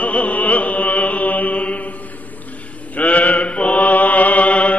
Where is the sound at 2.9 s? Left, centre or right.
Left.